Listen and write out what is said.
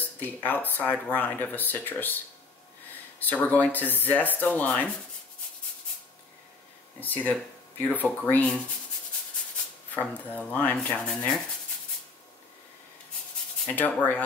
The outside rind of a citrus. So we're going to zest a lime. You see the beautiful green from the lime down in there. And don't worry, I